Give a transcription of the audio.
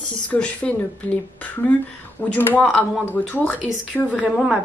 Si ce que je fais ne plaît plus, ou du moins à moins de retour, est-ce que vraiment ma